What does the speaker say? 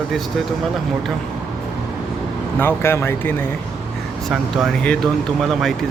दिसतोय तुम्हाला मोठं, नाव काय माहिती नाही, सांगतो. आणि हे दोन तुम्हाला माहिती.